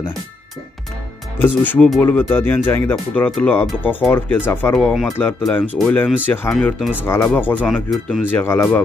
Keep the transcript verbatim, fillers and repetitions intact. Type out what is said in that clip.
Biz ushbu bo'lib o'tadigan jangida Qudratullo Abduqahhorovga zafar va omadlar tilaymiz. O'ylaymizki, hamyurtimiz g'alaba qozonib, yurtimizga g'alaba.